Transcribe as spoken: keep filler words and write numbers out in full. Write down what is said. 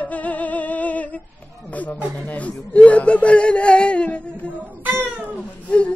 Umepambana naye mjukuu wangu. Nimepambana naye.